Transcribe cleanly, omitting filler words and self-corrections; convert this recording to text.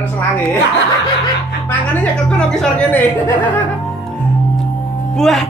Selange. Makane ya kekon ngisor kene. Buah.